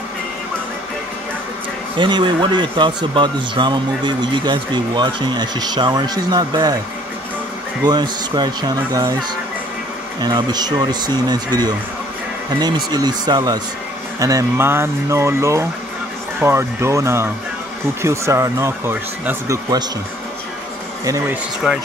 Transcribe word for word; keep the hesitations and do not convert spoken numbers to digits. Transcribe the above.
Anyway, what are your thoughts about this drama movie? Will you guys be watching as she's showering? She's not bad. Go ahead and subscribe to the channel, guys, and I'll be sure to see you next video. Her name is Eli Salas, and then Manolo Cardona, who killed Sarah Norcross? That's a good question. Anyway, subscribe.